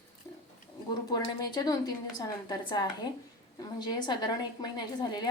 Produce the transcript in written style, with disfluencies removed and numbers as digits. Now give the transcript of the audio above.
गुरुपौर्णिमेच्या 2-3 दिवसानंतरचा आहे, म्हणजे साधारण 1 महिन्याचे झालेले.